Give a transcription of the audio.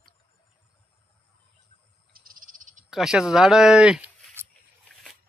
कशाचं झाड आहे?